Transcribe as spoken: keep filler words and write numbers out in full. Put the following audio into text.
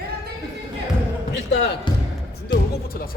일단 군대 온 것부터 나.